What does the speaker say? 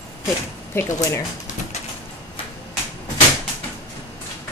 Pick a winner.